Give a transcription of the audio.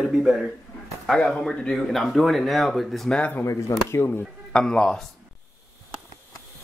It'll be better. I got homework to do, and I'm doing it now, but this math homework is gonna kill me. I'm lost.